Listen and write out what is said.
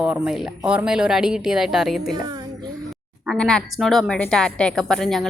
ഓർമ്മയില്ല. ഓർമ്മയിൽ ഒരു അടി കിട്ടിയതായിട്ട് അറിയത്തില്ല. അങ്ങനെ അച്ഛനോടും അമ്മയോടും ടാറ്റയൊക്കെ പറഞ്ഞ് ഞങ്ങൾ.